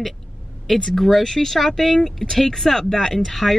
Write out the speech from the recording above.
It's grocery shopping. It takes up that entire